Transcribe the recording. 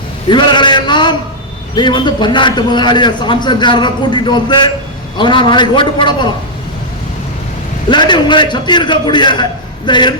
இவர்களையெல்லாம் நீ வந்து பன்னாட்டு முதலாளிய சாம்சங்காரனை கூட்டிட்டு வந்து அவனா நாளைக்கு ஓட்டு போட போறான். இல்லாட்டி உங்களை சுற்றி இருக்கக்கூடிய இந்த